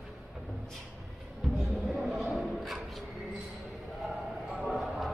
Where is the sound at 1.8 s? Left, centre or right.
Centre.